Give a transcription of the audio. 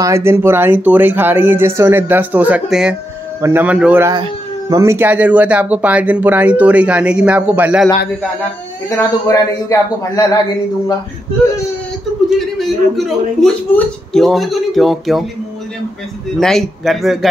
5 दिन पुरानी तोरई खा रही है, जिससे उन्हें दस्त हो सकते हैं। और नमन रो रहा है। मम्मी क्या ज़रूरत है आपको 5 दिन पुरानी तोरई खाने की, मैं आपको भल्ला ला देता ना, इतना तो बुरा नहीं हूँ कि आपको भल्ला ला के नहीं दूंगा। तो मुझे नहीं, मैं रोक रहा हूँ। पूछ, पूछ, क्यों क्यों क्यों? नहीं, घर पे।